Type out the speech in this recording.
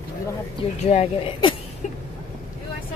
You don't have to, you're dragging it.